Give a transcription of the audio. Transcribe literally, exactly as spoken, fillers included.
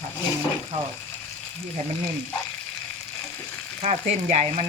ผัดให้มันเข้า ยืดให้มันนิ่ม ถ้าเส้นใหญ่มัน